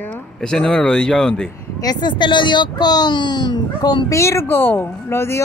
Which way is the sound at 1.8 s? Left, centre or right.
Left.